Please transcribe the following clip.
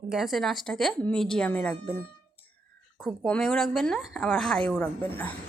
গ্যাসের আঁচটাকে মিডিয়ামে রাখবেন, খুব কমেও রাখবেন না, আবার হাইও রাখবেন না।